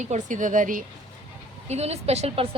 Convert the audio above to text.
ಕೊಡ್ಸಿದ ರೀ. ಇದನ್ನು special person.